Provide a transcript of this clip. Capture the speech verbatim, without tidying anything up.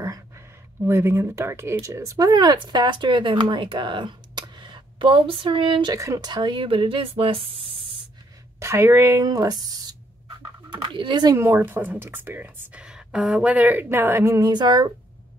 Living in the dark ages. Whether or not it's faster than like a bulb syringe, I couldn't tell you, but it is less tiring, less, it is a more pleasant experience. Uh, whether, now, I mean, these are